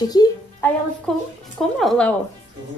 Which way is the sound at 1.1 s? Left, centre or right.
Centre.